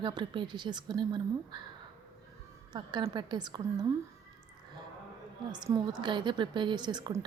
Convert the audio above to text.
Prepare చేసేసుకొని మనము పక్కన పెట్టేసుకుందాం. స్మూత్గా అయితే ప్రిపేర్ చేసేసుకుంటాం.